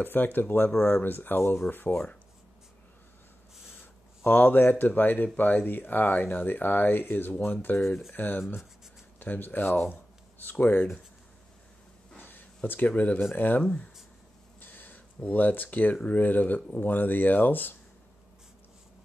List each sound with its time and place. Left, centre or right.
0.0 s speech: left
4.2 s speech: left
12.2 s a sound: left
12.6 s speech: left
14.6 s a sound: left
15.2 s speech: left